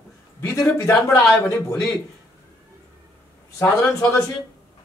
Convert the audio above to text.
विधि र विधानबाट आयो भने भोलि साधारण सदस्य।